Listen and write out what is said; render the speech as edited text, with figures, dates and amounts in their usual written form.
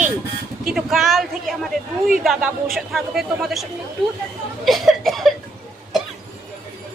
কিন্তু কাল থেকে আমাদের দুই দাদা বসে থাকবে তোমাদের সঙ্গে একটু।